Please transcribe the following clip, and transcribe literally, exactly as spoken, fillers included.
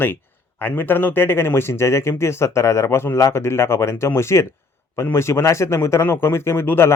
नाही. आणि मित्रांनो, त्या ठिकाणी म्हशींच्या ज्या किमती आहेत, सत्तर हजारापासून लाख दीड लाखापर्यंतच्या म्हशी आहेत. पण म्हशी पण अशाच ना मित्रांनो, कमीत कमी दुधाला.